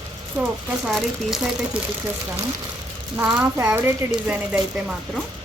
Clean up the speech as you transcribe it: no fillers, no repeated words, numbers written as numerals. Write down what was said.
So ఒక్కసారి piece అయితే చూపించేస్తాను. నా ఫేవరెట్ డిజైన్ ఇది అయితే మాత్రం.